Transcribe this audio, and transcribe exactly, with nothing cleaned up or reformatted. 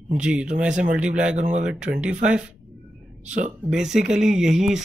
जी, तो मैं इसे मल्टीप्लाई करूँगा with twenty five. So basically यही।